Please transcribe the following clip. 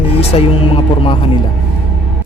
Isa yung mga pormahan nila.